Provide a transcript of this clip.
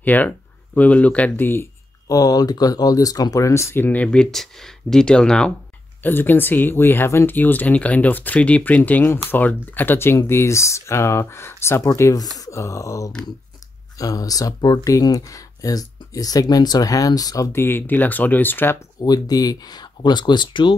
Here we will look at all these components in a bit detail now. As you can see, we haven't used any kind of 3D printing for attaching these supporting segments or hands of the Delux Audio Strap with the Oculus Quest 2.